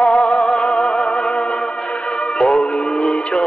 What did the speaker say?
못 잊어.